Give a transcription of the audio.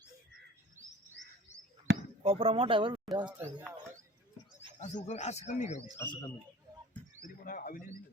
कोपरा मोठा आहे बरं, जास्त आहे. असं कमी करू. असं कमी. तरी पण.